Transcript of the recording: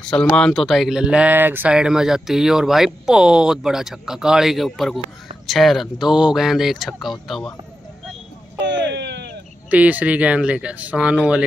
सलमान तोताई के लिए leg side में जाती हुई और भाई बहुत बड़ा छक्का काली के ऊपर को, 6 रन, 2 गेंद 1 छक्का होता हुआ। तीसरी गेंद लेकर सानू वाले।